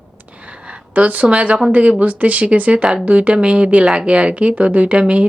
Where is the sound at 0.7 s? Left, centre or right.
Right.